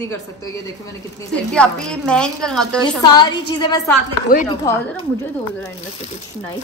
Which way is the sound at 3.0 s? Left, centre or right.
Centre.